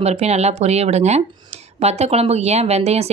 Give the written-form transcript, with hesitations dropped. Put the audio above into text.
பருப்பையும் நல்லா பொரிய விடுங்க. வத்த குழம்புக்கு ஏன் வெந்தயம்?